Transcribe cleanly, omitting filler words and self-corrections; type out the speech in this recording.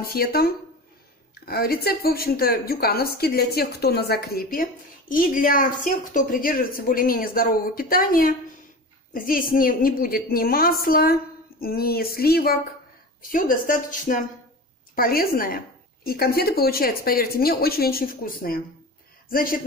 Конфетам. Рецепт, в общем-то, дюкановский для тех, кто на закрепе, и для всех, кто придерживается более-менее здорового питания. Здесь не будет ни масла, ни сливок. Все достаточно полезное. И конфеты получаются, поверьте мне, очень-очень вкусные. Значит,